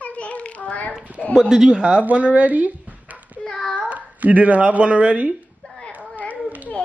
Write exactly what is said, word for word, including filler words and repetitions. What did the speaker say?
I didn't want it. But did you have one already? No. You didn't have one already? No, I want it.